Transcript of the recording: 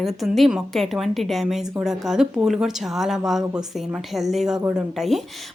పెరుగుతుంది. మొక్క ఎటువంటి డ్యామేజ్ కూడా కాదు. పూలు కూడా చాలా బాగా పూస్తాయి అనమాట. హెల్తీగా కూడా ఉంటాయి.